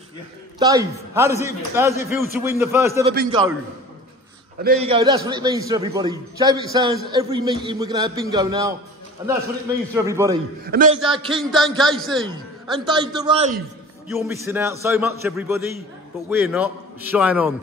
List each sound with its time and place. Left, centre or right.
0.6 s a man's voice: centre
4.6 s a man's voice: centre
9.9 s a man's voice: centre
10.7 s a man's voice: right
11.3 s a man's voice: centre
12.8 s a man's voice: centre
14.0 s a man's voice: centre